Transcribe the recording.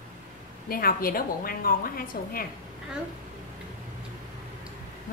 Đi học về đói bụng ăn ngon quá ha Su ha. Ừ.